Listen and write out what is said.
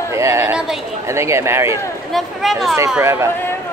Yeah. And another year. And then get married. And then forever. And stay forever.